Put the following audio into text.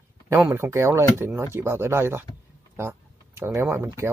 Nếu mà mình không kéo lên thì nó chỉ vào tới đây thôi. Đó. Còn nếu mà mình kéo.